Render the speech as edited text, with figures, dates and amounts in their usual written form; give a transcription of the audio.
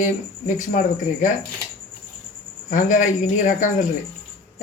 Mix ಮಾಡ್ಬೇಕ್ರಿ ಈಗ. ಹಂಗೆ ಈಗ ನೀರು ಹಾಕಂಗಿಲ್ಲ ರೀ.